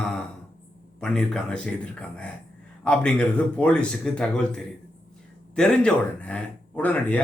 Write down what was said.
பண்ணியிருக்காங்க, செய்திருக்காங்க அப்படிங்கிறது போலீஸுக்கு தகவல் தெரியுது. தெரிஞ்ச உடனே உடனடியாக.